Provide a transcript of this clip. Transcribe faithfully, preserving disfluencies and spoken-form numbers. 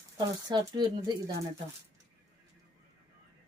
Colour chart വരുന്നത് ഇതാണ് കേട്ടോ.